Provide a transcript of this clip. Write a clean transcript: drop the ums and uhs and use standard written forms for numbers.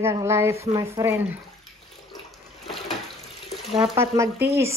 Ang life, my friend. Dapat magtiis.